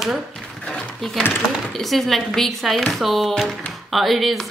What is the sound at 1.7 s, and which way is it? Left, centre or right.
A woman's voice, centre.